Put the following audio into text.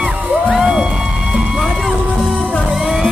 ขอดูมือหน่อย